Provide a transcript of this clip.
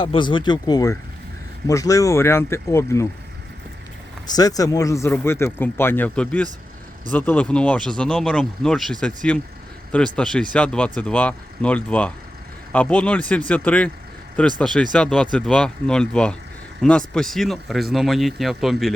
Безготівковий. Можливі варіанти обміну. Все це можна зробити в компанії «Автобіз», зателефонувавши за номером 067 360 22 02 або 073 360 22 02. У нас постійно різноманітні автомобілі.